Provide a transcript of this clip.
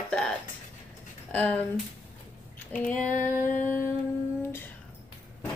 That. And